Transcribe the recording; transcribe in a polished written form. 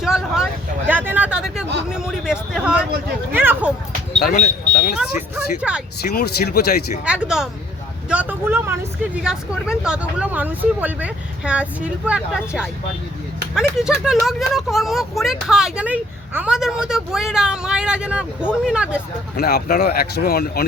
জল হয়, যাতে না তাদেরকে ঘুগনি মুড়ি বেচতে হয়, এরকম। তার মানে কর্মস্থান চাই। সিঙ্গুর শিল্প চাইছে। একদম, যতগুলো মানুষকে জিজ্ঞাসা করবেন ততগুলো মানুষই বলবে হ্যাঁ শিল্প একটা চাই, মানে কিছু একটা লোক যেন কর্ম করে খায়, যেন এই আমাদের মতো বইয়েরা মায়েরা যেন ঘুগনি না বেচতে হয়। মানে আপনারাও একসময় অনেক।